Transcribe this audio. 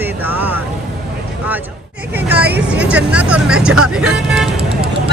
आ जाओ। देखें गाइस, ये जन्नत और मैं जा रहे हैं।